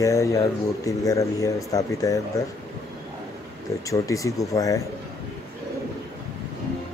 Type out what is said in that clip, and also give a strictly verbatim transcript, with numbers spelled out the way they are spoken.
है, यहाँ मूर्ति वगैरह भी है, स्थापित है अंदर। तो छोटी सी गुफा है।